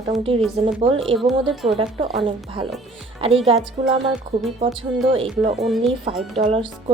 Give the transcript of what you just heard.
মোটামুটি রিজনেবল এবং ওদের প্রোডাক্টও অনেক ভালো। আর এই গাছগুলো আমার খুবই পছন্দ। এগুলো অনলি $5।